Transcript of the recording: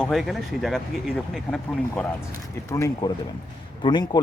হয়ে গেলে সেই জায়গা থেকে এই দেখুন এখানে প্রুনিং করা আছে, এই প্রুনিং করে দেবেন। প্রুনিং।